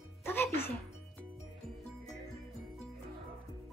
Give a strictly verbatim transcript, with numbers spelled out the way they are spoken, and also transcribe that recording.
Dov'è Bizet?